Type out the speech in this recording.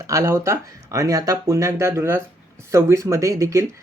आला होता आणि आता पुन्हा एकदा 2026मध्ये देखील.